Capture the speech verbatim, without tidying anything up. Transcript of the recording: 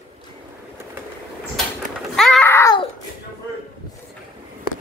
Ow!